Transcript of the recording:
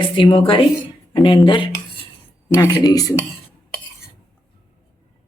ધીમો કરી અને અંદર નાખી દઈશું.